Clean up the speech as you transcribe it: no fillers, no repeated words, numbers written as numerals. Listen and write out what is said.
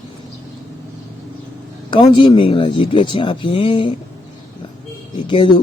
ကောင်းကြီးမင်္ဂလာရေတွက်ခြင်းအပြင်ဒီကဲ့သို့။